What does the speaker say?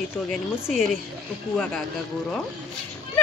Ũgeni mũciĩ rĩ, ũkuaga ngagũro.